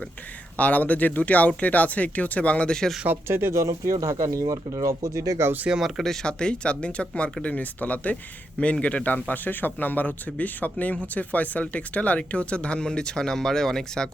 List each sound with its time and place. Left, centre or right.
0.5 s speech: left; by 2.9 s centre
3.2 s speech: right
3.6 s speech: right
6.2 s speech: centre
8.1 s speech: left